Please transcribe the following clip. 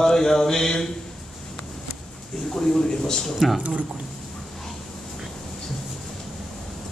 ಧಾರಯಾಮಿ. ಇಲ್ಲಿ ಕೊಡಿ ಇವರಿಗೆ ಫಸ್ಟು. ಅವರು ಕೊಡಿ.